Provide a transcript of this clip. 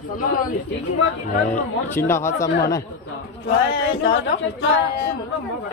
Đấy, chính đó họ xăm luôn này.